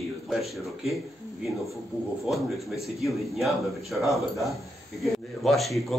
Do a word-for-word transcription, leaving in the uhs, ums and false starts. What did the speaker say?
Перші роки він оф- був оформлювач, ми сиділи днями, вечорами, да? Ваші